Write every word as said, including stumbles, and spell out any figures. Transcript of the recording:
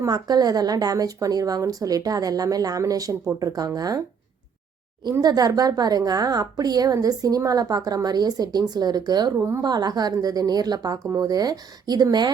மக்கள் இதெல்லாம் டேமேஜ் பண்ணிடுவாங்கன்னு சொல்லிட்டு அது எல்லாமே லேமினேஷன் போட்டிருக்காங்க. இந்த தர்பார் பாருங்க, அப்படியே வந்து சினிமாவில் பார்க்குற மாதிரியே செட்டிங்ஸில் இருக்குது. ரொம்ப அழகாக இருந்தது நேரில் பார்க்கும்போது. இது மே.